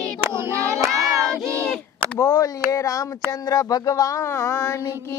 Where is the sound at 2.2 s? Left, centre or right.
Left.